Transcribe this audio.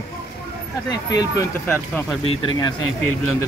Er zijn veel punten van verbetering, er zijn veel blunders.